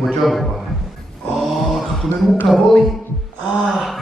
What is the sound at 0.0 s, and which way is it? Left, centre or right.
Speech, centre.